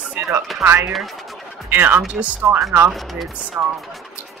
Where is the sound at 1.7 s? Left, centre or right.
Right.